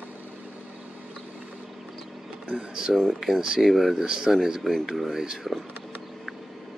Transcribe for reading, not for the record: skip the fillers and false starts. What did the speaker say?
So we can see where the sun is going to rise from.